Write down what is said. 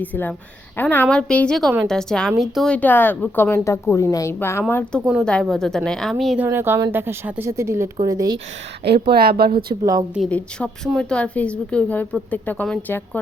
দিছিলাম। এখন আমার পেজে কমেন্ট আসছে, আমি তো এটা কমেন্টটা করি নাই বা আমার তো কোনো দায়বদ্ধতা নাই। আমি এই ধরনের কমেন্ট দেখার সাথে সাথে ডিলিট করে দেই, এরপর আবার হচ্ছে ব্লক দিয়ে দিই। সবসময় তো আর ফেসবুকে ওইভাবে প্রত্যেকটা কমেন্ট চেক করা।